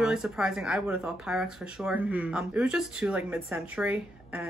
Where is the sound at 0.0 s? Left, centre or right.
Centre.